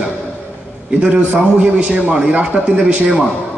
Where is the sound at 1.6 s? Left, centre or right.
Right.